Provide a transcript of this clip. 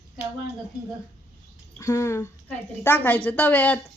काय वांग फिंग काहीतरी टाकायचं तव्यात.